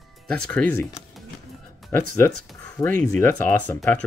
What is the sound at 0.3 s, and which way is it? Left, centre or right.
Speech, centre.